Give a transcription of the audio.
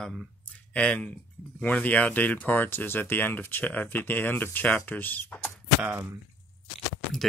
And one of the outdated parts is at the end of chapters.